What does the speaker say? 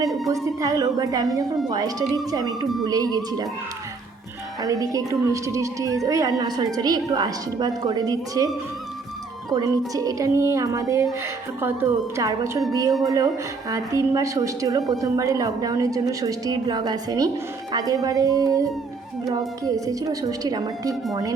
উপস্থিত থাকলেও, বাট আমি যখন ভয়েসটা দিচ্ছি আমি একটু ভুলেই গেছিলাম। আর এদিকে একটু মিষ্টি টিষ্টি ওই আর না সরি একটু আশীর্বাদ করে দিচ্ছে, করে নিচ্ছে। এটা নিয়ে আমাদের কত 4 বছর বিয়ে হলেও তিনবার ষষ্ঠী হলো। প্রথমবারে লকডাউনের জন্য ষষ্ঠীর ব্লগ আসেনি, আগের বারে ব্লগ কি এসেছিলো ষষ্ঠীর আমার ঠিক মনে।